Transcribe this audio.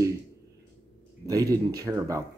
See, they didn't care about